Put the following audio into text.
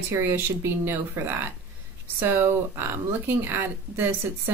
Criteria should be no for that. So looking at this, it